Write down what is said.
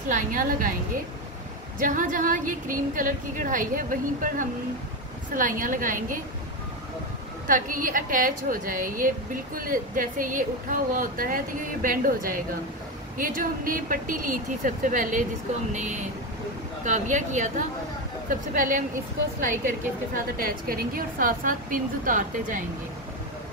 सिलाइयाँ लगाएंगे। जहाँ जहाँ ये क्रीम कलर की कढ़ाई है वहीं पर हम सिलाइयाँ लगाएंगे ताकि ये अटैच हो जाए। ये बिल्कुल जैसे ये उठा हुआ होता है तो ये बेंड हो जाएगा। ये जो हमने पट्टी ली थी सबसे पहले, जिसको हमने काविया किया था, सबसे पहले हम इसको सिलाई करके इसके साथ अटैच करेंगे और साथ साथ पिन्स उतारते जाएंगे।